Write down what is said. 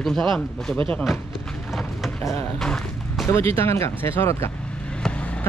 Waalaikumsalam. Baca-baca Kang. Coba cuci tangan Kang, saya sorot Kang.